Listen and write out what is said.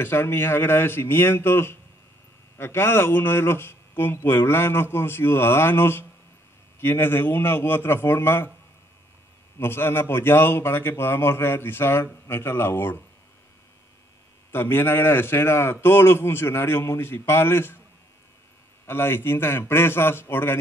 Expresar mis agradecimientos a cada uno de los compueblanos, conciudadanos, quienes de una u otra forma nos han apoyado para que podamos realizar nuestra labor. También agradecer a todos los funcionarios municipales, a las distintas empresas, organizaciones.